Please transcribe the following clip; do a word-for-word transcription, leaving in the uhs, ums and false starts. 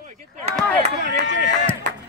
Get there, get there. Come on, A J.